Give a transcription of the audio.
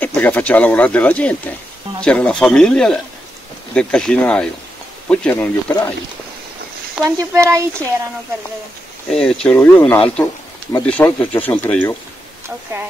E perché faceva lavorare della gente. C'era la famiglia del cascinaio, poi c'erano gli operai. Quanti operai c'erano per lei? E c'ero io e un altro, ma di solito c'ero sempre io. Ok.